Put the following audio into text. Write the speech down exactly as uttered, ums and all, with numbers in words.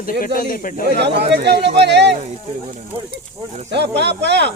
पेटवून दे, पेटवून. ए, जाऊ, पेटवू नको रे. चला, पळा पळा.